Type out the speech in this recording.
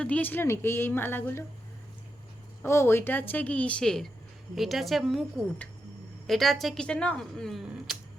দিয়েছিল নাকি এই মালাগুলো? ও, ওইটা হচ্ছে কি ইসের, এটা হচ্ছে মুকুট, এটা হচ্ছে কি যেন।